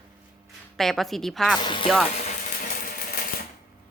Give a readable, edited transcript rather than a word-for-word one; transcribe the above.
แต่ประสิทธิภาพสุดยอด